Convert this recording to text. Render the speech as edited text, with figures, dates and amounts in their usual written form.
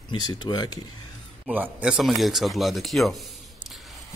Me situar aqui. Vamos lá, essa mangueira que saiu do lado aqui, ó.